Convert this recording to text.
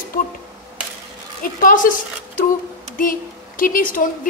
Put. It passes through the kidney stone.